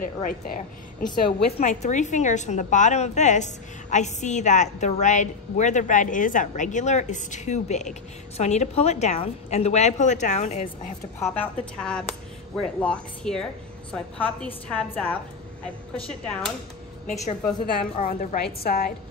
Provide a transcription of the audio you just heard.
It right there. And so with my three fingers from the bottom of this, I see that the red, where the red is at regular, is too big. So I need to pull it down. And the way I pull it down is I have to pop out the tabs where it locks here. So I pop these tabs out, I push it down, make sure both of them are on the right side.